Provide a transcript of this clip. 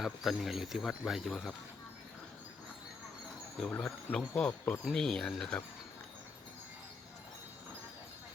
ครับตอนนี้ก็อยู่ที่วัดใบบัวครับ อยู่วัดหลวงพ่อปลดหนี้นั่นนะครับ